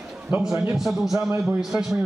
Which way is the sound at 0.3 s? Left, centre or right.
Centre.